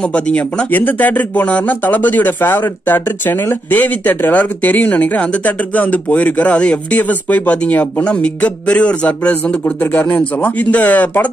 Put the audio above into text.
பாத்தீங்க அப்படின்னா எந்த தேட்டருக்கு போனாருன்னா தளபதியோட ஃபேவரட் தேட்டர் சென்னையில தேவி தேட்டர், எல்லாருக்கும் தெரியும் நினைக்கிறேன். அந்த தேட்டருக்கு தான் வந்து போயிருக்காரு. அது FDFS போய் பாத்தீங்க அப்படின்னா மிகப்பெரிய ஒரு சர்ப்ரைஸ் வந்து கொடுத்திருக்காருன்னு சொல்லலாம். இந்த படத்தை.